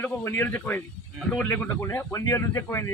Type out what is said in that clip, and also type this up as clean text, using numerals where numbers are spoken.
1 year నుంచి ఎక్కువైంది. అంత కూడా లేకుండా 1 ఇయర్ నుంచి ఎక్కువైంది.